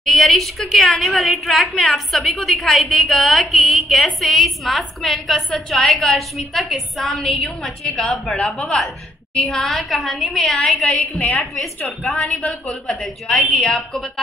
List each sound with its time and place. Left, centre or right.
0.0 s a woman's voice: centre
12.2 s speech: left
12.6 s a woman's voice: centre